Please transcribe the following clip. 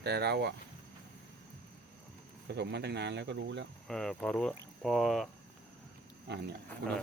แต่เราอะผสมมาตั้งนานแล้วก็รู้แล้ว เออพอรู้พอ เนี่ย